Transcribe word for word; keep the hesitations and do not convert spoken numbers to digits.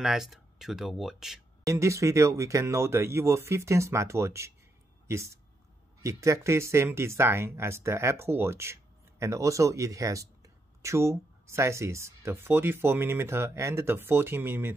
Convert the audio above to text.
To the watch. In this video, we can know the Evo fifteen smartwatch is exactly same design as the Apple Watch, and also it has two sizes, the forty-four millimeter and the forty millimeter.